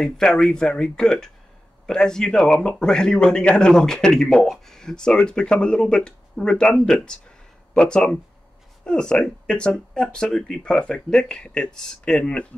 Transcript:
Very, very good. But as you know, I'm not really running analog anymore, so it's become a little bit redundant. But as I say, it's an absolutely perfect nick. It's in